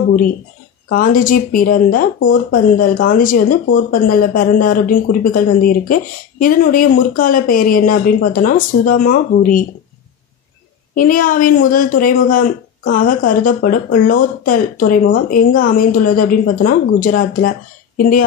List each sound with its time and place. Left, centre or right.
0.8 s speech: left
11.0 s speech: left